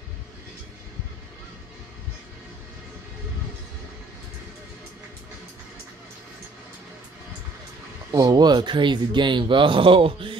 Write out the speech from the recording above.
Oh, what a crazy game, bro.